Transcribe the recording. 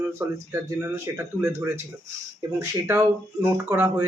Solicitor general সেটা তুলে ধরেছিল এবং সেটাও নোট করা হয়েছে।